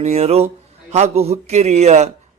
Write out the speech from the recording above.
ಹಾಗೂ ಹುಕ್ಕೇರಿಯ.